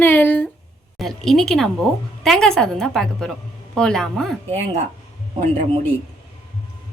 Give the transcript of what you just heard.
இன்னைக்கு நம்ம தேங்காய் சாதம் தான் பார்க்க போகிறோம். போகலாமா? தேங்காய் 1.5 முடி.